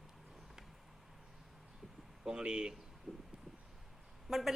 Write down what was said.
วงรี มันเป็น